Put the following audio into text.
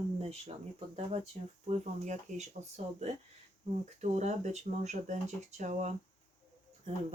Myślom, nie poddawać się wpływom jakiejś osoby, która być może będzie chciała.